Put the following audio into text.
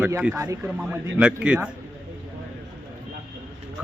या कार्यक्रमामध्ये नक्कीच. या.